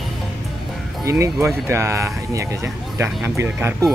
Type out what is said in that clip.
Ini gua sudah ini ya guys ya, sudah ngambil garpu.